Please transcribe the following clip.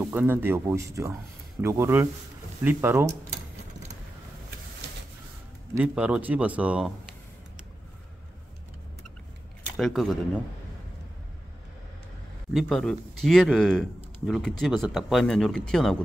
껐는데요, 보이시죠? 요거를 립바로 찝어서 뺄 거거든요. 립바로 뒤에를 이렇게 찝어서 딱 빼면 이렇게 튀어나오거든요.